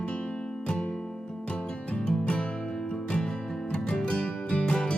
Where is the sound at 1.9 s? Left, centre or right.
Left.